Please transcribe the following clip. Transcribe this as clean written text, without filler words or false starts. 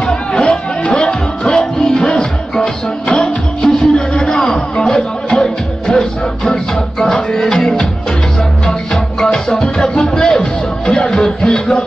Oh, oh, oh, oh. Chouchou de Nana. Hey, hey, hey. Tout est coupé. Il y a le.